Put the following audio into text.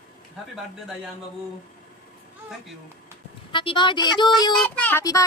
Happy birthday Daiyan Babu. Thank you. Happy birthday to you. Happy.